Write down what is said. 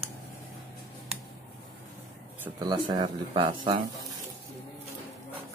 Setelah seher dipasang,